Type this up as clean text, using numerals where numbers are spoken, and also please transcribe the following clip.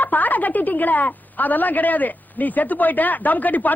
பாடம் கட்டிட்டீங்களே. அதெல்லாம் கிடையாது. நீ செத்து போயிட்ட, தம் கட்டி.